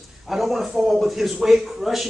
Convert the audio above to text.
I don't want to fall with his weight crushing.